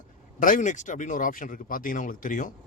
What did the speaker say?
Drive next அப்படின்னு ஒரு option இருக்குது, பார்த்தீங்கன்னா உங்களுக்கு தெரியும்.